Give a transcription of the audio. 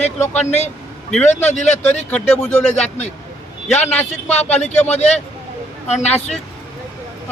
अनेक लोकांनी निवेदनं दिले तरी खड्डे बुजवले जात नाही. या नाशिक महापालिकेमध्ये नाशिक.